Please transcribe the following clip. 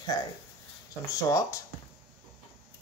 Okay, some salt.